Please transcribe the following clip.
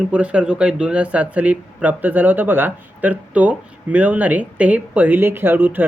पुरस्कार जो काही 2007 साली प्राप्त झाला होता बघा, तर तो मिळवणारे ते हे पहिले खेळाडू.